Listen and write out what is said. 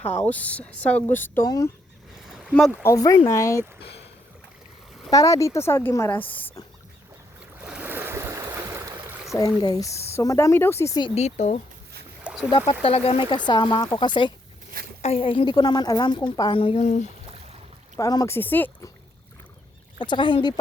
House sa gustong mag-overnight. Tara dito sa Guimaras. So ayan guys. So madami daw sisi dito. So dapat talaga may kasama ako kasi ay hindi ko naman alam kung paano yun, paano magsisi. At saka hindi pa